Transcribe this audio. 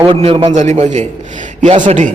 आवड निर्माण झाली पाहिजे. यासाठी.